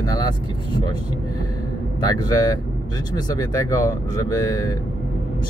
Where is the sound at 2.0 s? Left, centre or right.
Centre.